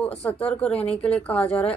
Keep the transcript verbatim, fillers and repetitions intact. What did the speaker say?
सतर्क रहने के लिए कहा जा रहा है।